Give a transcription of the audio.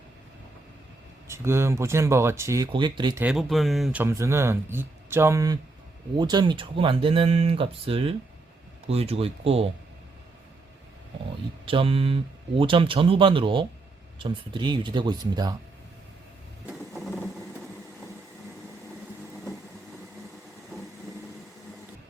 지금 보시는 바와 같이 고객들이 대부분 점수는 2.5점이 조금 안 되는 값을 보여주고 있고 2.5점 전후반으로 점수들이 유지되고 있습니다.